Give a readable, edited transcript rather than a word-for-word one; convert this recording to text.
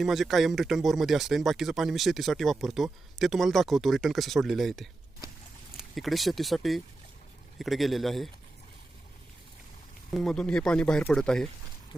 माझे कायम रिटर्न बोरमध्ये असते आणि बाकीचं पाणी मी शेतीसाठी वापरतो. ते तुम्हाला दाखवतो रिटर्न कसं सोडलेलं आहे ते. इकडे शेतीसाठी इकडे गेलेले आहे, मधून हे पाणी बाहेर पडत आहे.